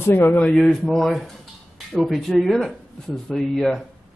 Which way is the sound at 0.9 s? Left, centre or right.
Centre.